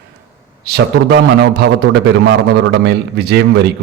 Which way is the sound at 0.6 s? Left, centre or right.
Right.